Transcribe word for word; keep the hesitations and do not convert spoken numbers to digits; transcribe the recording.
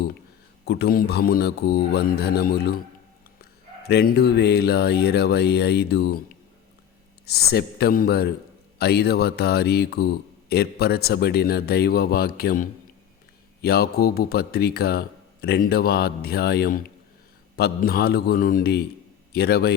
కుటుంబమునకు వందనములు. రెండు వేల ఇరవై ఐదు సెప్టెంబర్ ఐదవ తారీఖు ఏర్పరచబడిన దైవవాక్యం యాకోబు పత్రిక రెండవ అధ్యాయం పద్నాలుగు నుండి ఇరవై.